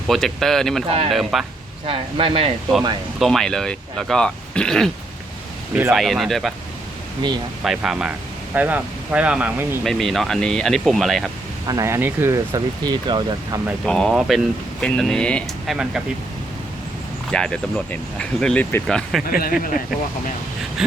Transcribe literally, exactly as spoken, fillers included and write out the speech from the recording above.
โปรเจคเตอร์นี่มันของเดิมปะ ใช่ ไม่ไม่ตัวใหม่ ตัวใหม่เลย แล้วก็ มีไฟอันนี้ด้วยปะ มีครับ ไฟพามา ไฟว่าไฟว่าหมางไม่มี ไม่มีเนาะอันนี้ อันนี้ปุ่มอะไรครับ อันไหน อันนี้คือสวิตช์ที่เราจะทำอะไรตัว อ๋อ เป็น เป็น อันนี้ ให้มันกระพริบ อย่าเดี๋ยวตำรวจเห็น รีบปิดก่อน ไม่เป็นไรไม่เป็นไรเพราะว่าเขาไม่เอา